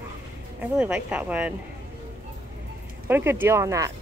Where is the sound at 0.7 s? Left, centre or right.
Centre.